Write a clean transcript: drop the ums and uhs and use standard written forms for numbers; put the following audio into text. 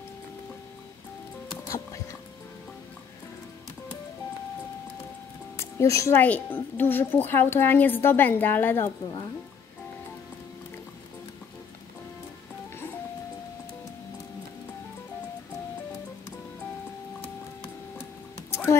Hopla. Już tutaj duży puchał to ja nie zdobędę, ale dobra. O.